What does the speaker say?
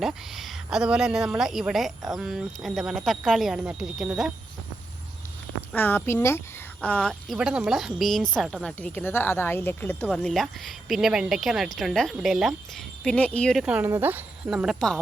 അതുപോലെ തന്നെ നമ്മൾ ഇവിടെ എന്താ പറയുക, തക്കാളിയാണ് നട്ടിരിക്കുന്നത്. പിന്നെ ഇവിടെ നമ്മൾ ബീൻസാട്ടോ നട്ടിരിക്കുന്നത്. അതായില്ല, കിളുത്ത് വന്നില്ല. പിന്നെ വെണ്ടയ്ക്ക നട്ടിട്ടുണ്ട് ഇവിടെയെല്ലാം. പിന്നെ ഈ ഒരു കാണുന്നത് നമ്മുടെ.